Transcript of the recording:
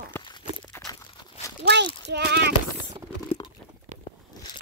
Wait, Jax.